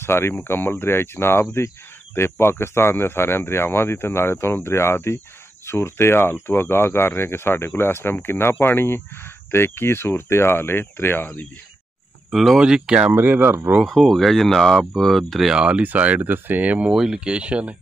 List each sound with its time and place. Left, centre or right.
0.0 s speech: left
12.3 s speech: centre
13.1 s speech: right
13.8 s speech: centre
15.5 s speech: centre
16.9 s speech: centre